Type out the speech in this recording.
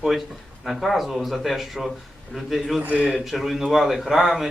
Господь наказував за те, що люди чи руйнували храми,